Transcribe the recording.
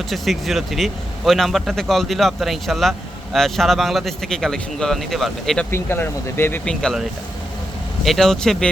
হচ্ছে 603। ওই নাম্বারটাতে কল দিলেও আপনারা ইনশাল্লাহ সারা বাংলাদেশ থেকে কালেকশনগুলো নিতে পারবেন। এটা পিঙ্ক কালারের মধ্যে, baby pink colour. এটা হচ্ছে।